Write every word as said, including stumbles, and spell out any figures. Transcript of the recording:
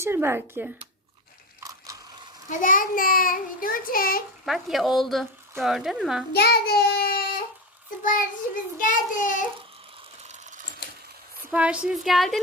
Belki. Hadi anne, video çek. Bak ya oldu. Gördün mü? Geldi. Siparişimiz geldi. Siparişiniz geldi.